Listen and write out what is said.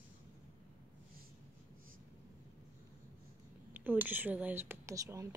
We just realized I put this wrong.